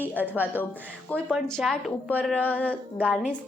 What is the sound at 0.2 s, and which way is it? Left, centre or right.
Speech, right.